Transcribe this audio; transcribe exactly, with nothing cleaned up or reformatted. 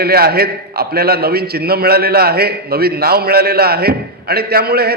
आहेत. आपल्याला नवीन चिन्ह मिळालेलं आहे, नवीन नाव मिळालेलं आहे आणि त्यामुळे हे.